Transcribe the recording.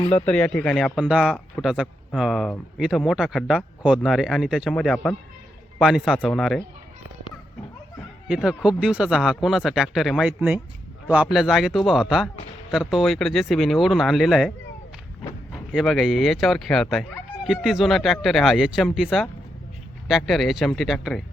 जमलं तर या ठिकाणी आपण 10 फुटाचा इथं मोठा खड्डा खोदणार आहे आणि त्याच्यामध्ये आपण पाणी साचवणार आहे. इथं खूप दिवसाचा हा कोणाचा ट्रॅक्टर आहे माहीत नाही, तो आपल्या जागेत उभा होता, तर तो इकडे JCBने ओढून आणलेला आहे. हे बघा, हे याच्यावर खेळत आहे. किती जुना ट्रॅक्टर आहे हा, HMTचा ट्रॅक्टर आहे, HMT tractor आहे.